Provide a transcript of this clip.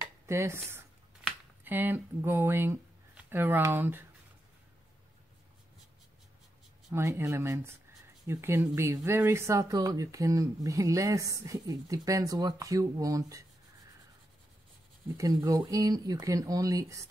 this and going around my elements. You can be very subtle, you can be less, it depends what you want. You can go in, you can only